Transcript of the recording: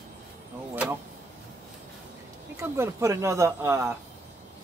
Oh well. I think I'm going to put another